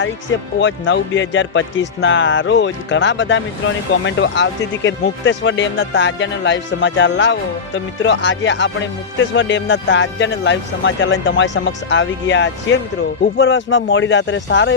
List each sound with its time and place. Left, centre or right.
0.6 s a man's voice: left